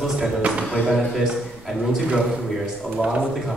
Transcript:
Schedules, employee benefits, and room to grow in careers, along with the